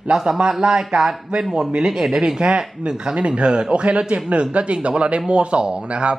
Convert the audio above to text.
เราสามารถไล่การ์ดเวทมนต์มิลลิเอ็ดได้เพียงแค่ 1 ครั้งใน1 turn โอเคเราเจ็บ 1 ก็จริงแต่ว่าเราได้โม่2นะครับ